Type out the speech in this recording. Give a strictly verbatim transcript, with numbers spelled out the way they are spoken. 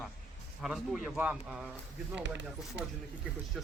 Гарантує вам е, відновлення пошкоджених якихось частин.